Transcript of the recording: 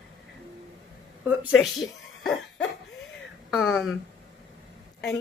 Oops, and